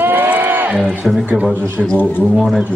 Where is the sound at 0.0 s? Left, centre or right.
Right.